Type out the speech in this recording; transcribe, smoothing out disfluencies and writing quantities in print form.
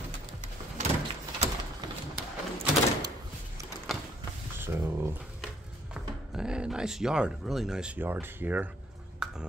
So, nice yard, really nice yard here.